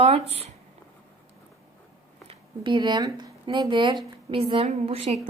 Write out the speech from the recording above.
4 birim nedir? Bizim bu şekilde.